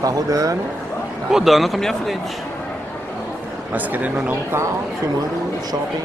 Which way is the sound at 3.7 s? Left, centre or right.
Right.